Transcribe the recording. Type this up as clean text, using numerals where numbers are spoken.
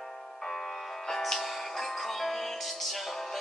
และเธอก็คงจะจำ